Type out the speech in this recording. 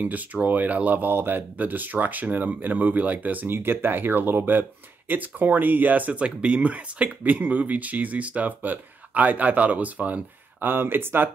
Destroyed. I love all that, the destruction in a movie like this, and you get that here a little bit. It's corny, yes, it's like B movie cheesy stuff, but I thought it was fun. It's not